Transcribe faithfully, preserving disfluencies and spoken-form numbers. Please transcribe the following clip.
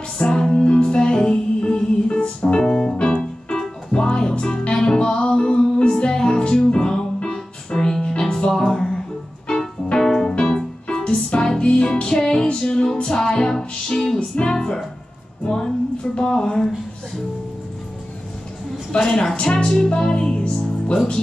Satin fades. Wild animals, they have to roam free and far. Despite the occasional tie-up, she was never one for bars. But in our tattooed bodies, we'll keep.